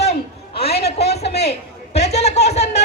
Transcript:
ఆయన కోసమే, ప్రజల కోసం.